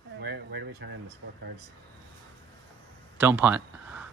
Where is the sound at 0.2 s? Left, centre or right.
Right.